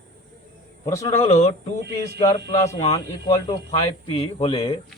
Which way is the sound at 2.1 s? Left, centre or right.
Centre.